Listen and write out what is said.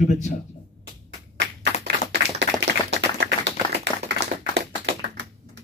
শুভেচ্ছা।